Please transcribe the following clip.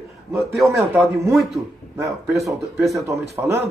Tem aumentado e muito, né, percentualmente falando.